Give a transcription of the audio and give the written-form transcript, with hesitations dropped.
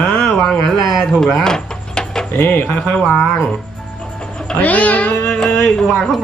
วางงั้นแหละถูกแล้ว นี่ค่อยๆวาง เอ้ยเอ้ยเอ้ยเอ้ยเอ้ยวางข้าง